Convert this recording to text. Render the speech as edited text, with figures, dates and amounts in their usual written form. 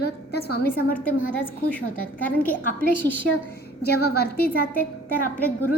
तर स्वामी समर्थ महाराज खुश होतात, कारण की आपले शिष्य जेव्हा वरती जाते तर आपले गुरु.